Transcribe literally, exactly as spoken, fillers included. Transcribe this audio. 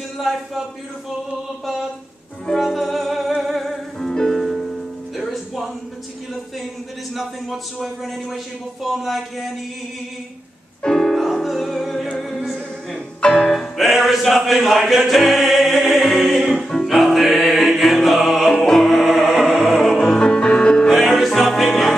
In life are beautiful, but brother, there is one particular thing that is nothing whatsoever in any way, shape, or form like any other. There is nothing like a dame, nothing in the world. There is nothing you